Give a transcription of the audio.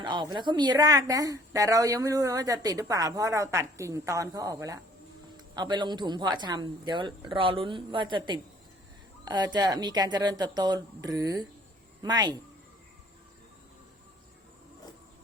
ออกไปแล้วเขามีรากนะ แต่เรายังไม่รู้เลยว่าจะติดหรือเปล่า เพราะเราตัดกิ่งตอนเขาออกไปแล้ว เอาไปลงถุงเพาะชำเดี๋ยวรอลุ้นว่าจะติด จะมีการเจริญเติบโตหรือ ไม่